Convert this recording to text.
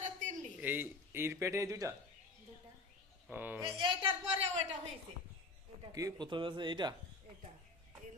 তিনটি। এই পেটে এই দুইটা? দুটা। ও। এইটার পরে ওইটা হয়েছে। কি প্রথমে আছে এইটা? এটা।